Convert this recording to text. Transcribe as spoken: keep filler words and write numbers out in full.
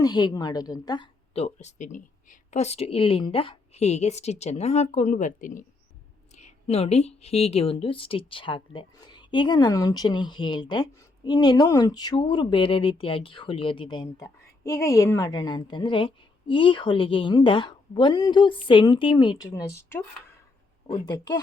ಹೇಗೆ ಮಾಡೋದು ಅಂತ ತೋರಿಸ್ತೀನಿ. ಫಸ್ಟು ಇಲ್ಲಿಂದ ಹೀಗೆ ಸ್ಟಿಚ್ಚನ್ನು ಹಾಕ್ಕೊಂಡು ಬರ್ತೀನಿ. ನೋಡಿ, ಹೀಗೆ ಒಂದು ಸ್ಟಿಚ್ ಹಾಕಿದೆ. ಈಗ ನಾನು ಮುಂಚೆನೇ ಹೇಳಿದೆ, ಇನ್ನೇನೋ ಒಂಚೂರು ಬೇರೆ ರೀತಿಯಾಗಿ ಹೊಲಿಯೋದಿದೆ ಅಂತ. ಈಗ ಏನು ಮಾಡೋಣ ಅಂತಂದರೆ, ಈ ಹೊಲಿಗೆಯಿಂದ ಒಂದು ಸೆಂಟಿಮೀಟ್ರ್ನಷ್ಟು ಉದ್ದಕ್ಕೆ.